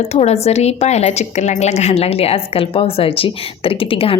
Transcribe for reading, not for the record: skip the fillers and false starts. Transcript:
थोडा जरी पायाला चिक्कल लागला, घाण लागली आजकाल पावसाची, तर किती घाण.